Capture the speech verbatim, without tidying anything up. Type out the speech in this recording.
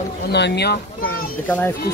Она мягкая. Так она и вкусная.